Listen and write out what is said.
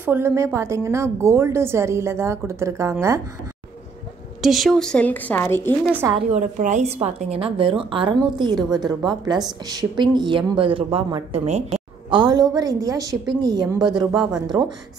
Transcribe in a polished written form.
ஃபுல்லுமே பார்த்தீங்கன்னா கோல்டு சரியில் தான் கொடுத்துருக்காங்க. Tissue silk saree. இந்த சாரியோட ப்ரைஸ் பார்த்தீங்கன்னா வெறும் 620 ரூபா ப்ளஸ் ஷிப்பிங் 80 ரூபா மட்டுமே. All over India shipping 80 ரூபா வந்துடும்.